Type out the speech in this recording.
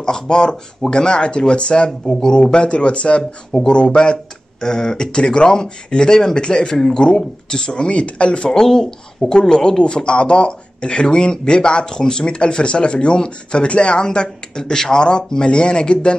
الأخبار وجماعة الواتساب وجروبات الواتساب وجروبات التليجرام، اللي دايما بتلاقي في الجروب 900 ألف عضو، وكل عضو في الأعضاء الحلوين بيبعت 500 ألف رسالة في اليوم، فبتلاقي عندك الإشعارات مليانة جدا.